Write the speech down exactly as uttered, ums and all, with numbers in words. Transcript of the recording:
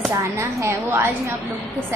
खजाना है वो आज मैं आप लोगों के साथ।